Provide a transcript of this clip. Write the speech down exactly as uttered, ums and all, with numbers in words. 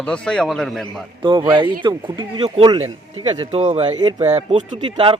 সদস্যই আমাদের মেম্বার। তো আহ, এই তো খুঁটি পুজো করলেন, ঠিক আছে, তো আহ, এর আহ, প্রস্তুতি তার।